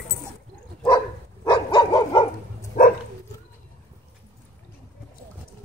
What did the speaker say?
(no speech)